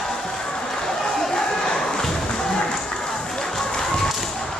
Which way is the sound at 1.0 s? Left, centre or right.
Centre.